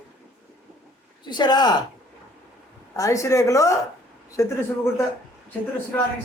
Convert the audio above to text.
చూసారా? ఆయుష్ రేఖలో చతురస్రానికి.